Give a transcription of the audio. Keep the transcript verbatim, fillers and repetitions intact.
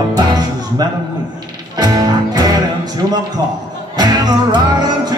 Boss is mad at me. I get into my car and I ride into.